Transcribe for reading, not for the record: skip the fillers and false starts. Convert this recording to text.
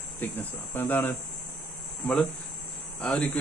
Thickness. അപ്പൊ എന്താണ് നമ്മൾ ആ ഒരു